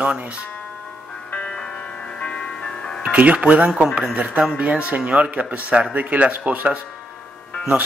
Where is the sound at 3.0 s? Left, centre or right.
Right.